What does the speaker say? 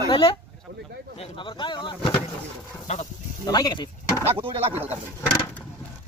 তাহলে আবার। লাগবে তো, লাগবে হালকা।